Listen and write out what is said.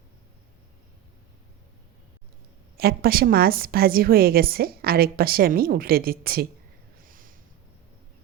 এক পাশে মাছ ভাজি হয়ে গেছে, আরেক পাশে আমি উল্টে দিচ্ছি।